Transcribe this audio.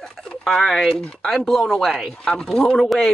I'm blown away. I'm blown away.